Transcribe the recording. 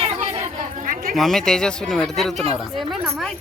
Mummy Tejaswi, నువ్వు ఎటు తిరుగుతున్నావురా?